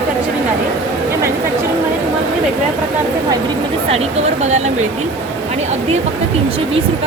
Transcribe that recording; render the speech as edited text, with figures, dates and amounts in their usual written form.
Manufacturing आहे. या मॅन्युफॅक्चरिंगमध्ये तुम्हाला हे वेगवेगळ्या प्रकारचे फॅब्रिकमध्ये साडी कवर बघायला मिळतील आणि अगदी फक्त 320 रुपये.